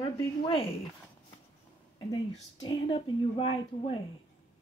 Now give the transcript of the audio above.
A big wave. And then you stand up and you ride the wave.